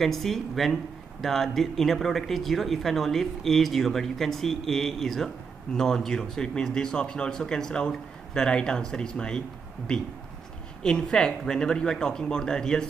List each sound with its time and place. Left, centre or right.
0.0 s speech: centre
10.8 s speech: centre